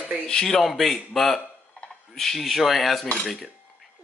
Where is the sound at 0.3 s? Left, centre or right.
Centre.